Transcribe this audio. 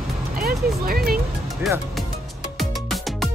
I guess he's learning. Yeah.